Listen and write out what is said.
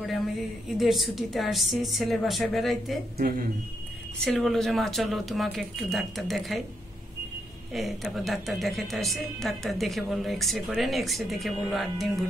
পরে আমি ঈদের ছুটিতে আসছি ছেলের বাসায় বেড়াইতে। ছেলে বললো যে মা চলো তোমাকে একটু ডাক্তার দেখাই। তারপর ডাক্তার দেখাইতে আসছি, ডাক্তার দেখে বললো এক্স রে করেন, এক্স রে দেখে বললো 8 দিন।